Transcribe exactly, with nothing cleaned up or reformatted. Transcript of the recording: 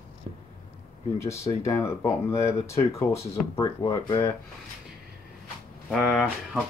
You can just see down at the bottom there the two courses of brickwork there. Uh, I've